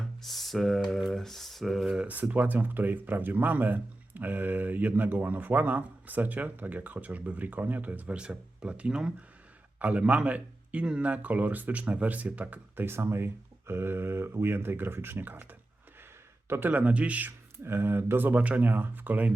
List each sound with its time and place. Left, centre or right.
0.2 s a sound: centre
1.9 s speech: right
8.1 s speech: centre
12.8 s speech: right
17.6 s speech: right